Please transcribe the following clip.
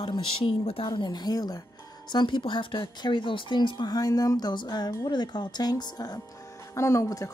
A machine, without an inhaler. Some people have to carry those things behind them. Those, what are they called? Tanks? I don't know what they're